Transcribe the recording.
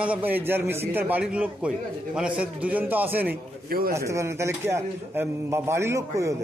এই যার মিসিং তার বাড়ির লোক কই? মানে সে দুজন তো আসেনি, কেউ আসতে পারেনি, তাহলে কি বাড়ির লোক কই ওদের?